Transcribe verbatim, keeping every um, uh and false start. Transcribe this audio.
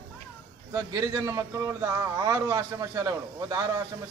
So ಗಿರಿಜನ ಮಕ್ಕಳುಗಳದ್ದು ಆರು ಆಶ್ರಮ ಶಾಲೆಗಳು, ಒಂದು ಆರು ಆಶ್ರಮ.